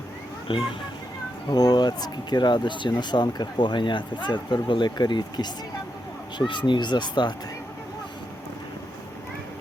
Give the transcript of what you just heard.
От скільки радості на санках поганяти. Це тепер велика рідкість, щоб сніг застати.